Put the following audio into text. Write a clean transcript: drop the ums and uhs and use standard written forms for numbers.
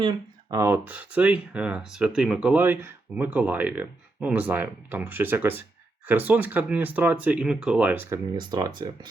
А от цей Святий Миколай в Миколаєві. Ну, не знаю, там щось якось Херсонська адміністрація і Миколаївська адміністрація.